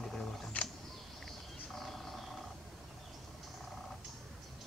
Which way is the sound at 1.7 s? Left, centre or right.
Centre.